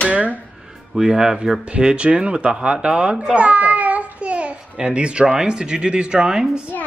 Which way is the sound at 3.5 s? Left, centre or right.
Right.